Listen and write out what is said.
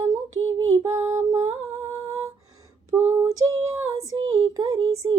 ಮುಖಿ ವಿಭಾಮ ಪೂಜೆಯ ಸ್ವೀಕರಿಸಿ.